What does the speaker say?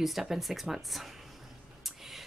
Used up in 6 months.